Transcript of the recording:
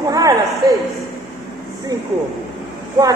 Empurrar, 6, 5, 4.